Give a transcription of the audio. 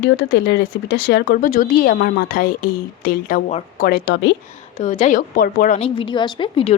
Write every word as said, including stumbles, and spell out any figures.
ভিডিওতে তেলের রেসিপিটা শেয়ার করবো, যদি আমার মাথায় এই তেলটা ওয়ার্ক করে তবেই। তো যাই হোক, পরপর অনেক ভিডিও আসবে, ভিডিও।